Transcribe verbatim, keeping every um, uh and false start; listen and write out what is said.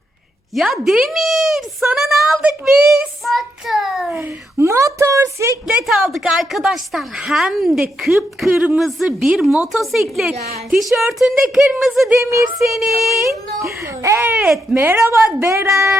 Ya Demir, sana ne aldık biz? Motor. Motosiklet aldık arkadaşlar. Hem de kıpkırmızı bir motosiklet. Tişörtün de kırmızı Demir senin. Evet, merhaba Beren.